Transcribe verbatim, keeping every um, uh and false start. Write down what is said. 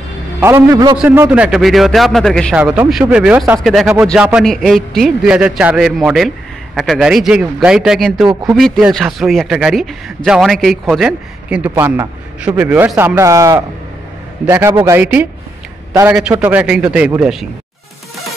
আলমগীর ব্লগসের নতুন একটা ভিডিওতে আপনাদেরকে স্বাগতম। সুপ্রিয় ভিউয়ার্স, আজকে দেখাবো জাপানি এইটটি দুই হাজার চারের মডেল একটা গাড়ি, যে গাড়িটা কিন্তু খুবই তেল সাশ্রয়ী একটা গাড়ি, যা অনেকেই খোঁজেন কিন্তু পান না। সুপ্রিয় ভিউয়ার্স, আমরা দেখাবো গাড়িটি, তার আগে ছোট্ট করে একটা ইন্ট্রো থেকে ঘুরে আসি।